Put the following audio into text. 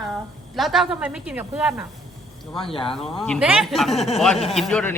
แล้วเจ้าทำไมไม่กินกับเพื่อนอ่ะ ระว่างยาเนาะ กินขนมปังเพราะว่าสิกินเยอะเลย